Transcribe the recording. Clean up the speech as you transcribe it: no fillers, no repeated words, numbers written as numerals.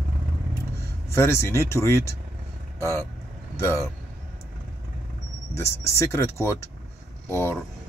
First, you need to read the secret code or